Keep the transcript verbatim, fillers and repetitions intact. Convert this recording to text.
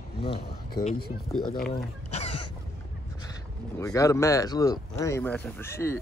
Nah, cuz you see the fit I got on? We got a match. Look, I ain't matching for shit.